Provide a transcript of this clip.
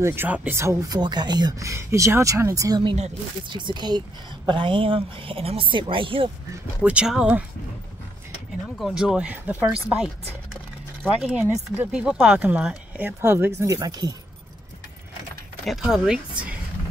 Drop this whole fork out here. Is y'all trying to tell me not to eat this piece of cake? But I am, and I'm gonna sit right here with y'all, and I'm gonna enjoy the first bite right here in this good people parking lot at Publix. And get my key. At Publix.